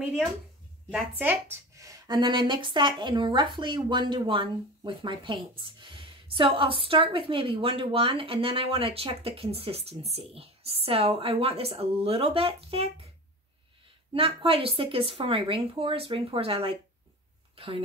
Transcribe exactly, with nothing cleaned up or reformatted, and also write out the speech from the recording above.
Medium, that's it. And then I mix that in roughly one to one with my paints. So I'll start with maybe one to one, and then I wanna check the consistency. So I want this a little bit thick, not quite as thick as for my ring pours. Ring pours I like kind